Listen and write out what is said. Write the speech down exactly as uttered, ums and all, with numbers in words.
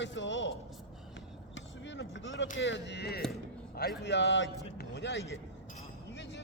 있어. 수비는 부드럽게 해야지. 아이고야, 이게 뭐냐 이게. 이게 지금.